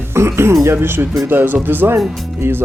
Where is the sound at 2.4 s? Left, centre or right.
Right.